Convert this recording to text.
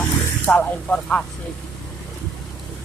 Salah informasi.